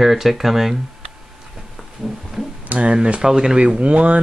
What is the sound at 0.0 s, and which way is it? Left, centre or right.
Speech, centre.